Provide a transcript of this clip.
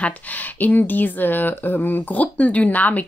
Hat in diese Gruppendynamik.